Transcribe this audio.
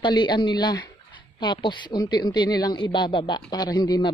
Talian nila. Tapos unti-unti nilang ibababa para hindi.